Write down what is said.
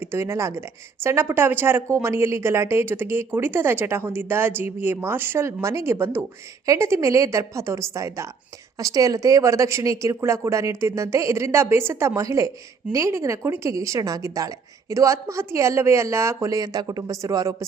ಎನ್ನಲಾಗಿದೆ. ಸಣ್ಣಪುಟ್ಟ ವಿಚಾರಕ್ಕೂ ಮನೆಯಲ್ಲಿ ಗಲಾಟೆ ಜೊತೆಗೆ ಕುಡಿತದ ಚಟ ಹೊಂದಿದ್ದ ಜಿಬಿಎ ಮಾರ್ಷಲ್ ಮನೆಗೆ ಬಂದು ಹೆಂಡತಿ ಮೇಲೆ ದರ್ಪ ತೋರಿಸ್ತಾ ಇದ್ದ. ಅಷ್ಟೇ ಅಲ್ಲದೆ ವರದಕ್ಷಿಣೆ ಕಿರುಕುಳ ಕೂಡ ನೀಡ್ತಿದ್ದಂತೆ. ಇದರಿಂದ ಬೇಸತ್ತ ಮಹಿಳೆ ನೇಣಿನ ಕುಣಿಕೆಗೆ ಶರಣಾಗಿದ್ದಾಳೆ. ಇದು ಆತ್ಮಹತ್ಯೆ ಅಲ್ಲವೇ ಅಲ್ಲ, ಕೊಲೆ ಅಂತ ಕುಟುಂಬಸ್ಥರು ಆರೋಪಿಸಿದ್ದಾರೆ.